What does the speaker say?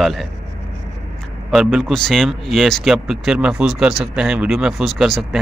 है। और बिल्कुल सेम ये इसकी आप पिक्चर महफूज कर सकते हैं, वीडियो महफूज कर सकते हैं।